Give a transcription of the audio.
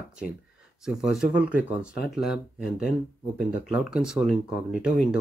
Chain. So first of all, click on Start Lab and then open the Cloud Console incognito window.